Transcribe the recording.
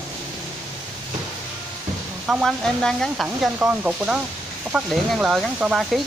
Không anh, em đang gắn thẳng cho anh coi cục rồi đó. Có phát điện L gắn coi 3 kg.